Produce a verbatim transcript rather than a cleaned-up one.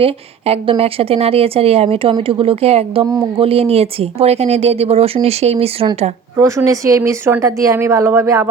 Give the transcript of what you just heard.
একদম একসাথে নাড়িয়ে চাড়িয়ে আমি টমেটোগুলোকে একদম গলিয়ে নিয়েছি। তারপর এখানে দিয়ে দিব রসুনের সেই মিশ্রণটা। রসুনের সেই মিশ্রণটা দিয়ে আমি ভালোভাবে আবার।